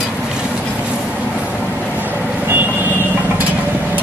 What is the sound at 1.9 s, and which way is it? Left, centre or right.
Vehicle, right.